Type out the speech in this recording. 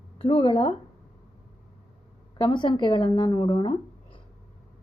ಕ್ಲೂಗಳ ಕ್ರಮ ಸಂಖ್ಯೆಗಳನ್ನು ನೋಡೋಣ.